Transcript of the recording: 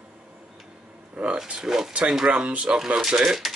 Right, we want 10 grams of mosaic.